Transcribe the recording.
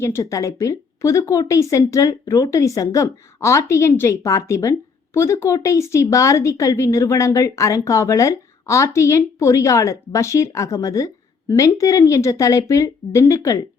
என்ற தலைப்பில் Pudukkottai central rotary சங்கம் RTN Jai Parthiban, Pudukkottai Sri Bharathi கல்வி நிறுவனங்கள் அறங்காவலர் RTN பொறியாளர் பஷீர் அகமது, மென்திறன் என்ற தலைப்பில் திண்டுக்கல்.